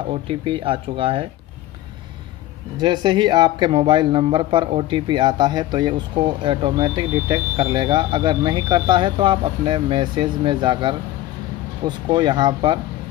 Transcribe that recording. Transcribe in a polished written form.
OTP आ चुका है। जैसे ही आपके मोबाइल नंबर पर OTP आता है तो ये उसको ऑटोमेटिक डिटेक्ट कर लेगा। अगर नहीं करता है तो आप अपने मैसेज में जाकर उसको यहाँ पर।